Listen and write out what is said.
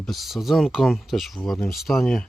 Z sadzonką, też w ładnym stanie.